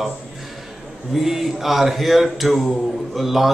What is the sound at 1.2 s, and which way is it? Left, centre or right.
A man's voice, centre.